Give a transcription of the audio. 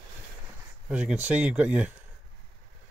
As you can see, you've got your